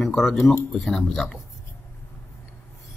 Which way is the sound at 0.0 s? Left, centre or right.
Centre.